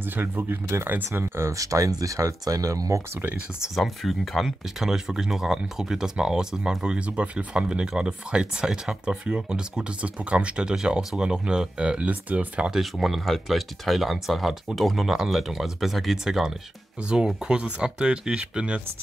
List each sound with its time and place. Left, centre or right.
0.0 s speech: right
1.1 s speech: right
3.6 s speech: centre; by 12.7 s right
12.7 s speech: centre